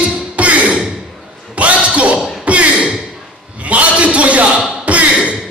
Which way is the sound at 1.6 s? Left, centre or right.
Right.